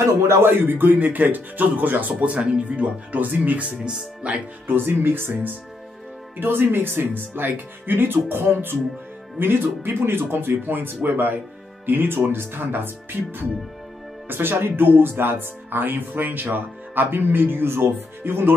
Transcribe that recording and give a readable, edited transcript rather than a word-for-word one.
Of wonder why you be going naked just because you are supporting an individual. Does it make sense? Like, does it make sense? It doesn't make sense. Like, people need to come to a point whereby they need to understand that people, especially those that are influential, are being made use of, even though.